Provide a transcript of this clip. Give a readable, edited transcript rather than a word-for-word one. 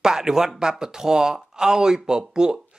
បដិវត្តវប្បធម៌ឲ្យពពួក។